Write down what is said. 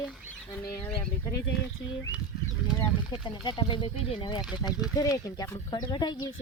અને હવે આપણે ઘરે જઈએ છીએ અને હવે આપણે ખેતરના ટાટા બાય બાય કહી દઈએ ને હવે આપણે ભાગીએ ઘરે, કેમ કે આપણું ખડ વઢાઈ ગયું છે.